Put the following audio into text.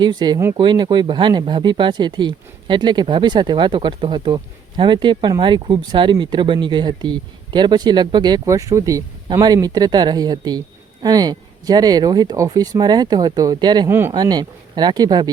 દિવસે હું કોઈને કોઈ બહાને ભાભી પાસેથી, એટલે કે ભાભી સાથે વાતો કરતો હતો. હવે તે પણ મારી ખૂબ સારી મિત્ર બની ગઈ હતી. ત્યાર પછી લગભગ એક વર્ષ સુધી અમારી મિત્રતા રહી હતી અને જ્યારે રોહિત ઓફિસમાં રહેતો હતો ત્યારે હું અને રાખી ભાભી.